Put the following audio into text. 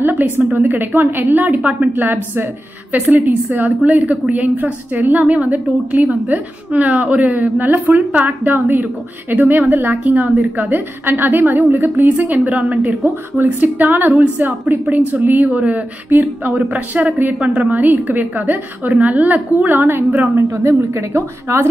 நல்ல பிளேஸ்மெண்ட் வந்து கிடைக்கும். அண்ட் எல்லா department labs, facilities, அதுக்குள்ளே இருக்கக்கூடிய இன்ஃப்ராஸ்ட்ரக்சர் எல்லாமே வந்து டோட்லி வந்து ஒரு நல்ல ஃபுல் பேக்டாக வந்து இருக்கும். எதுவுமே வந்து லேக்கிங்காக வந்து இருக்காது. அண்ட் அதே மாதிரி உங்களுக்கு ப்ளீசிங் என்விரான்மெண்ட் இருக்கும். உங்களுக்கு ஸ்ட்ரிக்டான ரூல்ஸ் அப்படி இப்படின்னு சொல்லி ஒரு ப்ரெஷரை க்ரியேட் பண்ணுற மாதிரி இருக்கவே இருக்காது. ஒரு நல்ல கூலான என்விரான்மெண்ட் வந்து உங்களுக்கு கிடைக்கும். ராஜ.